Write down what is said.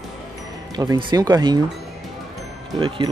Ela vem sem o carrinho. Deixa eu ver aqui.